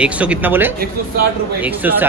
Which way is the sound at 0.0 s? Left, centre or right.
Centre.